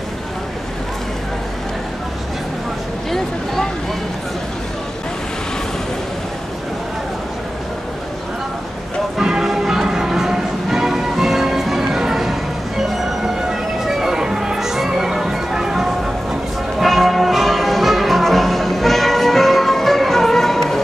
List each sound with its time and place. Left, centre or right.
9.2 s change ringing: centre
16.8 s music: centre